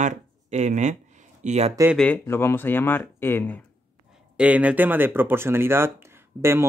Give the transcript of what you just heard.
M y a TB lo vamos a llamar N. En el tema de proporcionalidad vemos